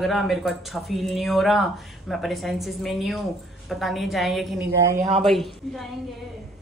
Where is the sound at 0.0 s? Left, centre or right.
Centre.